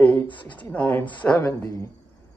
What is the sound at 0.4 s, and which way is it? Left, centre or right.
A man's voice, centre.